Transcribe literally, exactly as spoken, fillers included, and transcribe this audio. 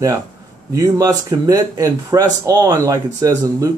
Now, you must commit and press on, like it says in Luke.